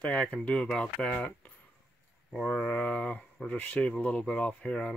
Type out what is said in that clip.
I can do about that, or just shave a little bit off here. I